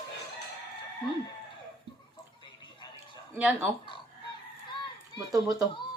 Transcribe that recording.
Yan, oh. Buto-buto.